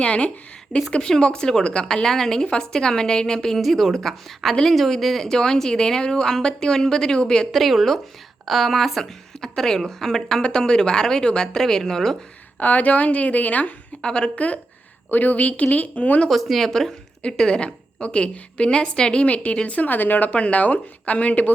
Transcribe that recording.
ഞാൻ ഡിസ്ക്രിപ്ഷൻ ബോക്സിൽ കൊടുക്കാം. അല്ലാന്നുണ്ടെങ്കിൽ ഫസ്റ്റ് കമൻറ്റായിട്ട് ഞാൻ പിൻ ചെയ്ത് കൊടുക്കാം. അതിലും ജോയിൻ ചെയ്തതിന് ഒരു 59 രൂപ എത്രയേ ഉള്ളൂ മാസം, അത്രയേ ഉള്ളൂ. 59 രൂപ, 60 രൂപ അത്രേ വരുന്നുള്ളൂ. ജോയിൻ ചെയ്ത് കഴിഞ്ഞാൽ അവർക്ക് ഒരു weekly 3 question paper ഇട്ട് തരാം. ഓക്കെ, പിന്നെ സ്റ്റഡി മെറ്റീരിയൽസും അതിനോടൊപ്പം ഉണ്ടാവും. കമ്മ്യൂണിറ്റി.